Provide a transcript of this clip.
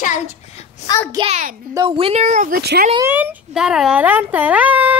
Challenge again. The winner of the challenge, da da da da da da.